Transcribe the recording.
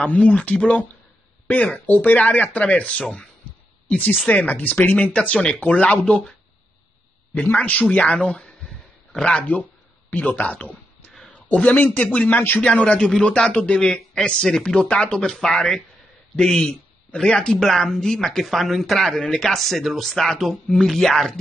Multiplo per operare attraverso il sistema di sperimentazione e collaudo del manciuriano radio pilotato. Ovviamente quel manciuriano radiopilotato deve essere pilotato per fare dei reati blandi, ma che fanno entrare nelle casse dello Stato miliardi.